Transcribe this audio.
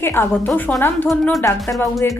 আগত স্বনামধন্য ডাক্তারবাবুদের।